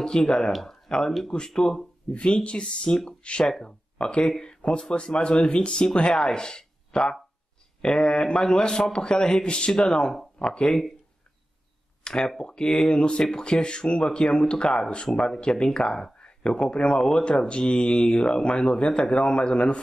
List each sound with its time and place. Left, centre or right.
0.0 s speech: centre
0.5 s speech: centre
0.8 s speech: centre
12.0 s a sound: centre
12.4 s speech: centre